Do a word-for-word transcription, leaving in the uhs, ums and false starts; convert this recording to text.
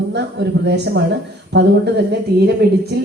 ഒരു പ്രദേശമാണ്. അപ്പം അതുകൊണ്ട് തന്നെ തീരമിടിച്ചിൽ.